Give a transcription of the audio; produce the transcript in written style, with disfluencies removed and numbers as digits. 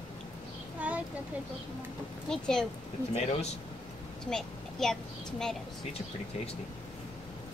I like the pickles more. Me too. The tomatoes? Yeah, the tomatoes. These are pretty tasty.